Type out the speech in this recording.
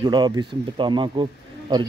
जुड़ा भीष्म पितामह को।